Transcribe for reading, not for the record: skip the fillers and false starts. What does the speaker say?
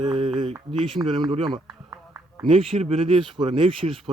Değişim döneminde oluyor ama Nevşehir Belediyespor'a, Nevşehirspor'a.